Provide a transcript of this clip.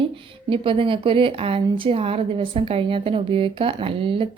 ഇനിയിപ്പോൾ നിങ്ങൾക്കൊരു 5-6 ദിവസം കഴിഞ്ഞാൽ തന്നെ ഉപയോഗിക്കുക. നല്ല.